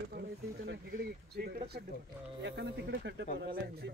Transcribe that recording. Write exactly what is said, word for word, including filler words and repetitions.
इकडे खड्डे, एकानं तिकडे खड्डे.